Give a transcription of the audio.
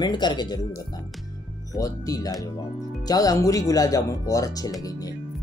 Comment करके ज़रूर बताना, बहुत ही लाजवाब। चाहे अंगूरी गुलाब जामुन और अच्छे लगेंगे।